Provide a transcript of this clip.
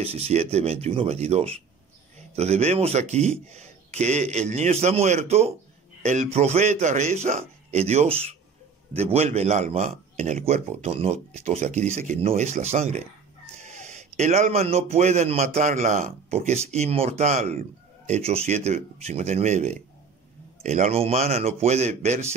17, 21, 22. Entonces vemos aquí que el niño está muerto, el profeta reza y Dios devuelve el alma en el cuerpo. Entonces aquí dice que no es la sangre. El alma no pueden matarla porque es inmortal. Hechos 7, 59. El alma humana no puede verse.